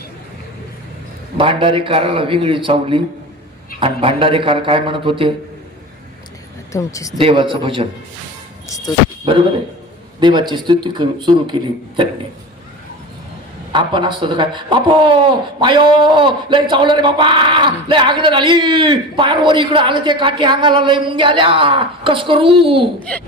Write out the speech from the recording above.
भांडारेकाराला विंगळी चावली आणि भांडारेकार काय म्हणत होते? तुमची स्तुती. देवाचं भजन. स्तुती. बरोबर आहे. देवाची स्तुती सुरू केली त्यांनी. आपण असतं तर काय, बापो मायो लय चावलं रे बापा, लय आगड झाली, पारवर इकडं आलं ते काठी अंगाला लय मुंग्या आल्या, कस करू?